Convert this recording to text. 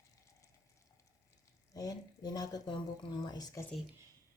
Ayan, linaga ko yung buhok ng mais kasi.